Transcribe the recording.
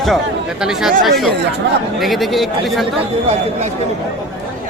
43,600। দেখে দেখে একটু পিছান তো।